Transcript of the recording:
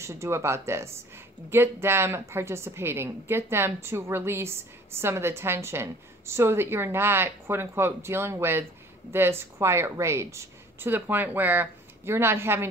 Should do about this. Get them participating. Get them to release some of the tension so that you're not, quote unquote, dealing with this quiet rage to the point where you're not having